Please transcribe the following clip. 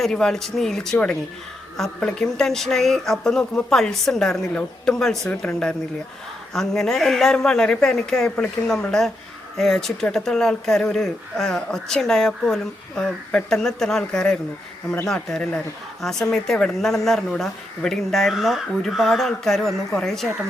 കരിവാളിച്ച് നീലിച്ചു തുടങ്ങി. അപ്പോഴേക്കും ടെൻഷനായി. അപ്പം നോക്കുമ്പോൾ പൾസ് ഉണ്ടായിരുന്നില്ല, ഒട്ടും പൾസ് കിട്ടുന്നുണ്ടായിരുന്നില്ല. അങ്ങനെ എല്ലാവരും വളരെ പാനിക്കായപ്പോഴേക്കും നമ്മുടെ ചുറ്റുവട്ടത്തുള്ള ആൾക്കാർ ഒരു ഒച്ച ഉണ്ടായാൽ പോലും പെട്ടെന്ന് എത്തുന്ന ആൾക്കാരായിരുന്നു നമ്മുടെ നാട്ടുകാരെല്ലാവരും. ആ സമയത്ത് എവിടെ നിന്നാണെന്ന് അറിഞ്ഞൂടാ, ഇവിടെ ഉണ്ടായിരുന്ന ഒരുപാട് ആൾക്കാർ വന്നു. കുറേ ചേട്ടന്മാർ.